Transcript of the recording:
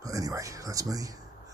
But anyway, that's me.